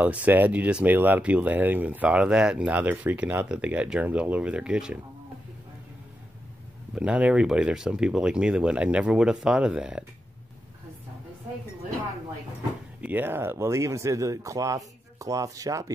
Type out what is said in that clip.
Sad you just made a lot of people that hadn't even thought of that, and now they're freaking out that they got germs all over their kitchen. A lot of people are doing that. But not everybody. There's some people like me that went, I never would have thought of that. Because don't they say you can live on, like... Yeah, well, they even said the cloth shopping.